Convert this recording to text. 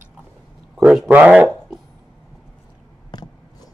Kris Bryant.